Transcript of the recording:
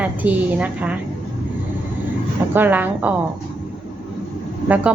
นาทีนะคะ แล้วก็ล้างออก แล้วก็